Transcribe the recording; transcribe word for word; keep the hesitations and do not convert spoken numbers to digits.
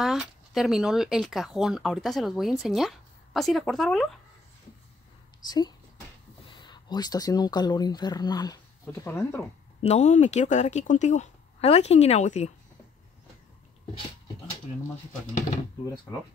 Terminó el cajón. Ahorita se los voy a enseñar. ¿Vas a ir a cortar o algo? Sí. Hoy está haciendo un calor infernal. Vete para adentro. No, me quiero quedar aquí contigo. I like hanging out with you. Ah, pues yo nomás para que no tuvieras calor.